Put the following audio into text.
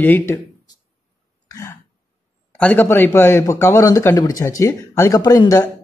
8. அதுக்கப்புறம் இப்போ கவர் வந்து கண்டுபிடிச்சாச்சு. அதுக்கப்புறம் இந்த